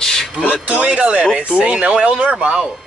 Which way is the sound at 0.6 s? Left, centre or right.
Right.